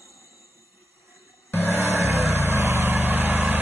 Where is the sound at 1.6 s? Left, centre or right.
Right.